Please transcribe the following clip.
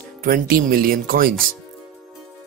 20 million coins.